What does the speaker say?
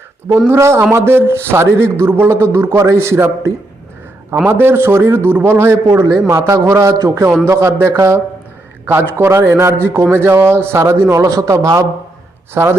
বন্ধুরা, আমাদের শারীরিক দুর্বলতা দূর করে এই সিরাপটি। আমাদের শরীর দুর্বল হয়ে পড়লে মাথা ঘোরা, চোখে অন্ধকার দেখা, কাজ করার এনার্জি কমে যাওয়া, সারাদিন অলসতা ভাব, সারাদিন।